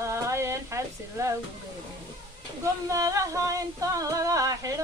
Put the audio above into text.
Ahayeen xabsi lagu geeyay gomadaha intaan laga xidho.